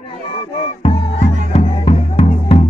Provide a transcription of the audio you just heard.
(no speech)